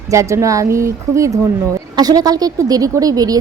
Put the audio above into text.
যার জন্য আমি খুবই ধন্য। আসলে কালকে একটু দেরি করেই বেরিয়ে।